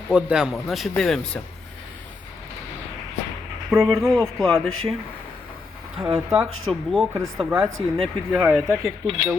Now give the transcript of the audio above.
Одемо. Значить, дивимося. Провернуло вкладиші так, що блок реставрації не підлягає. Так як тут для